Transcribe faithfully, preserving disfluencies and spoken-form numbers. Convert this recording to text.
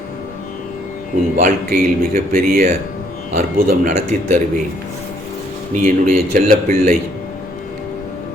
உன் வாழ்க்கையில் மிகப்பெரிய அற்புதம் நடத்தி தருவேன். நீ என்னுடைய செல்லப்பிள்ளை.